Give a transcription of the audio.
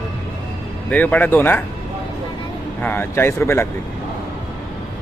देवीपाडा दोन. हा, 40 रुपये लागतील.